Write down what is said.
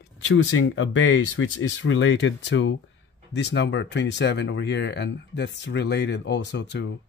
choosing a base which is related to this number 27 over here, and that's related also to